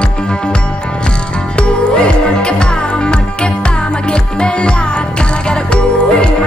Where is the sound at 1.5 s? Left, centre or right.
Left.